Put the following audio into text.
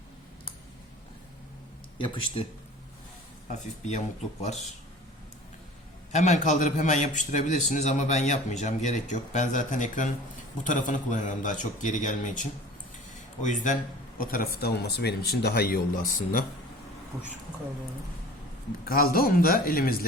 Yapıştı. Hafif bir yamukluk var. Hemen kaldırıp hemen yapıştırabilirsiniz ama ben yapmayacağım. Gerek yok. Ben zaten ekranın bu tarafını kullanıyorum daha çok geri gelme için. O yüzden o tarafta olması benim için daha iyi oldu aslında. Boşluk mu kaldı orada? Kaldı, onu da elimizle.